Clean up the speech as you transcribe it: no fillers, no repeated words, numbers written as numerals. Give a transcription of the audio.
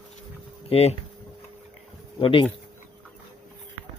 Okay. Loading.